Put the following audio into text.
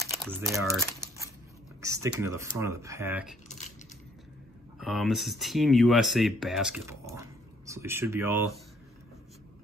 Because they are sticking to the front of the pack. This is Team USA basketball. So they should be all